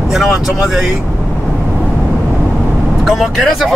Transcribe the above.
Ya no avanzó más de ahí. Como quiera se fue.